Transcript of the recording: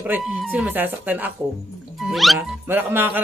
Sino masasaktan ako? Di ba?